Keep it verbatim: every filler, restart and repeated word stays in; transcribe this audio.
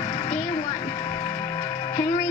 Day one. Henry.